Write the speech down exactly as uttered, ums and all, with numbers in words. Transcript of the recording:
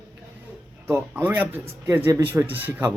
তো আমি আপনাকে যে বিষয়টি শিখাবো।